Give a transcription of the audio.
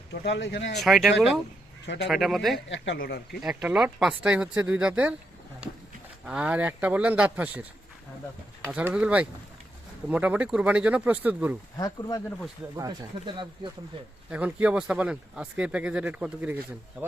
Total এখানে ছয়টা গরু, ছয়টার মধ্যে? একটা লোড আর কি। একটা লট, পাঁচটাই হচ্ছে দুই দাঁতের, আর একটা বললেন দাঁত ফাঁসের। হ্যাঁ, দাঁত। আচ্ছা রফিকুল ভাই, তো মোটামুটি কুরবানির জন্য প্রস্তুত গরু? হ্যাঁ, কুরবানির জন্য প্রস্তুত। গোটা খেতে না কি শুনছে। এখন কি অবস্থা বলেন, আজকে এই প্যাকেজের রেট কত কি রেখেছেন?